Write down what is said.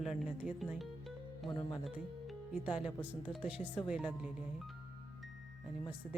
ओलांडण्यात येत नाही, म्हणून मला ते इथं आल्यापासून तर तशी सवय लागलेली आहे. आणि मस्त.